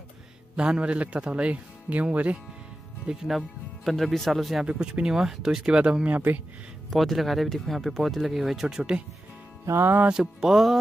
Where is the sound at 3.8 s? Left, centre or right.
Centre.